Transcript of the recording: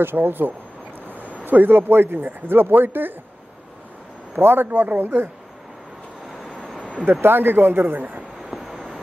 Also. So இதில் போய்க்குங்க. இதில் போயிட்டு ப்ராடக்ட் வாட்டர் வந்து இந்த டேங்குக்கு வந்துடுதுங்க.